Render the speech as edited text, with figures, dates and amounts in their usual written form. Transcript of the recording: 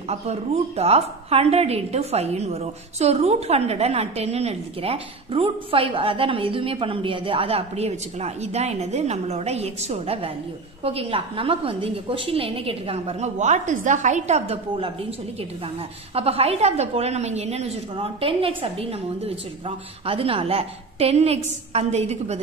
அப்போ root of 100 into 5ன்னு வரும். So root 100 நான் 10ன்னு எழுதிக்கிறேன். ரூட் 5 அதை நம்ம எதுவுமே பண்ண முடியாது, அதை அப்படியே வச்சுக்கலாம். இதுதான் என்னது நம்மளோட எக்ஸோட வேல்யூ. ஓகேங்களா? நமக்கு வந்து இங்க கொஸ்டின்ல என்ன கேட்டிருக்காங்க பாருங்க, what is the height of the pole அப்படின்னு சொல்லி கேட்டிருக்காங்க. அப்ப height of the போலை நம்ம இங்க என்னன்னு வச்சிருக்கிறோம், 10x அப்படின்னு நம்ம வந்து வச்சிருக்கிறோம். அதனால 10x அந்த இதுக்கு பதில்.